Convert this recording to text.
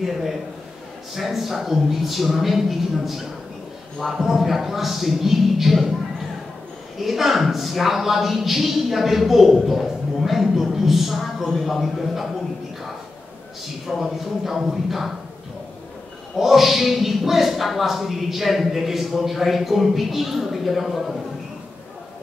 Senza condizionamenti finanziari la propria classe dirigente ed anzi alla vigilia del voto, momento più sacro della libertà politica, si trova di fronte a un ricatto. O scegli questa classe dirigente che svolgerà il compitino che gli abbiamo dato noi,